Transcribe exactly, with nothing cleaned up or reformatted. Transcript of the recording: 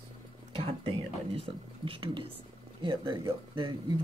God dang it, I need to just do this. Yeah, there you go. There you.